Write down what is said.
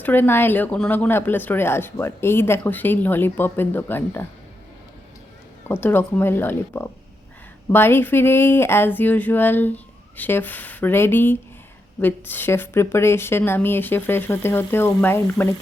স্টোরে না এলেও কোনো না কোনো অ্যাপেল স্টোরে আসবো। আর এই দেখো সেই ললিপপের দোকানটা, কত রকমের ললিপপ। বাড়ি ফিরেই as usual chef ready with chef preparation. আমি এসে ফ্রেশ হতে হতে ও মানে।